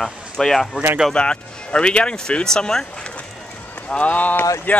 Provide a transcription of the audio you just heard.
But yeah, we're gonna go back. Are we getting food somewhere? Yeah.